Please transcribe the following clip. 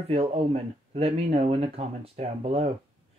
Reveal Omen? Let me know in the comments down below.